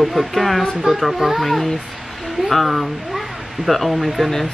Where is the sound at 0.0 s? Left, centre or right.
Centre.